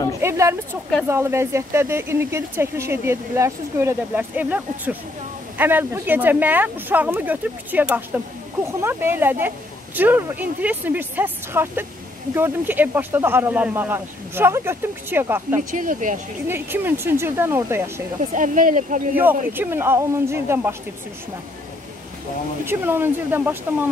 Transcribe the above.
Evlərimiz çox qəzalı vəziyyətdədir. İndi gedib çəkiliş edə bilərsiniz, görə də bilərsiniz. Evlər uçur. Əməl bu gecə mən uşağımı götürüb küçəyə qaçdım. Kuxuna belədir. Cır, interesli bir səs çıxartdı. Gördüm ki, ev başladı aralanmağa. Uşağı götürdüm, küçəyə qalxdım. Neçə il orada yaşayırsınız? İndi 2003-cü ildən orada yaşayıram. Bəs əvvəl elə problemlər Yox, 2010-cu ildən başlayıb sürüşmə. 2010-cu ildən başlamam.